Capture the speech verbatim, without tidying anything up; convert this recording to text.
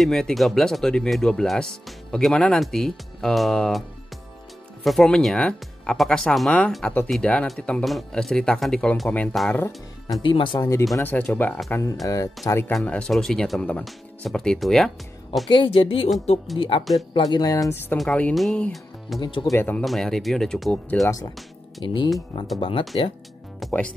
M I U I tiga belas atau di M I U I dua belas. Bagaimana nanti uh, performanya, apakah sama atau tidak? Nanti teman-teman uh, ceritakan di kolom komentar. Nanti masalahnya di mana saya coba akan uh, carikan uh, solusinya teman-teman. Seperti itu ya. Oke, jadi untuk di update plugin layanan sistem kali ini mungkin cukup ya teman-teman ya. Review udah cukup jelas lah. Ini mantep banget ya Poco X.